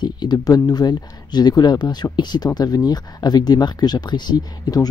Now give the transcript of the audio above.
Et de bonnes nouvelles, j'ai des collaborations excitantes à venir avec des marques que j'apprécie et dont je